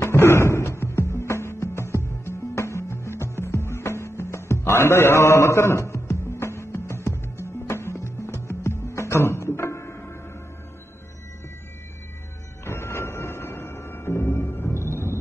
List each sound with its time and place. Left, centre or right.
0.0 s music: left
12.6 s music: left